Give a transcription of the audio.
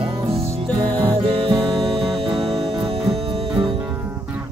下で。